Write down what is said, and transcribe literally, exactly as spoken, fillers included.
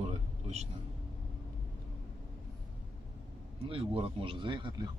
Точно. Ну и в город можно заехать легко.